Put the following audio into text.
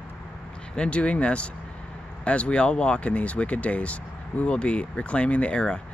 And in doing this, as we all walk in these wicked days, we will be reclaiming the era.